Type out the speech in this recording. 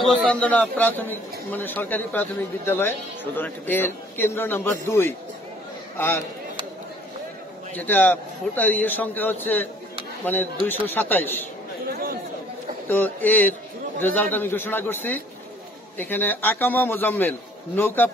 চান্দনা প্রাথমিক মানে সরকারি প্রাথমিক বিদ্যালয় এর কেন্দ্র নাম্বার 2, আর যেটা ভোটার ইয়ের সংখ্যা হচ্ছে মানে 227। তো এর রেজাল্ট আমি ঘোষণা করছি। এখানে আকামা মোজাম্মেল নৌকা।